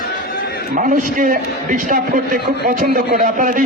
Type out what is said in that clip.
মানুষকে ডিস্টার্ব করতে খুব পছন্দ করে। আপনারা।